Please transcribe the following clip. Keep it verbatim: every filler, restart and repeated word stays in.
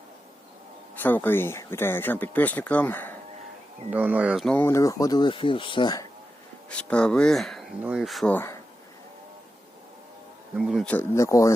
Слава Україні! Вітаю всім підписникам. Давно я знову не виходив в ефір, все справи. Ну і що? Не буду це для кого.